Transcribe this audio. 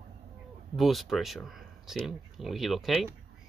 boost pressure. See, we hit OK.